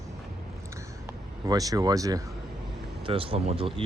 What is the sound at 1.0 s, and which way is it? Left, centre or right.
Speech, centre.